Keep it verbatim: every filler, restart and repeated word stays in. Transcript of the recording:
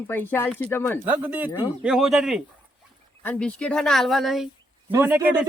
પૈસા આલছি તમને. રખ દેતી. ये हो जाती। અને બિસ્કિટ હે ને હાલવા નહીં. सोने के।